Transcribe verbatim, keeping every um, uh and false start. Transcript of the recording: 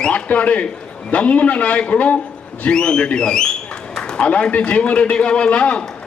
మాట్లాడే దమ్మున్న నాయకుడు జీవన్ రెడ్డి గారు. అలాంటి జీవన్ రెడ్డి కావాలా?